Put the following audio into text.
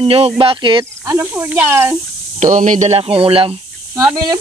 Nyog, bakit? Ano po dyan? Ito, may dala akong ulam. Mabili.